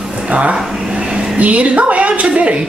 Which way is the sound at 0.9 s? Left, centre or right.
Right.